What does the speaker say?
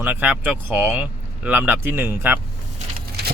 นะครับ เจ้าของลำดับที่ 1 ครับ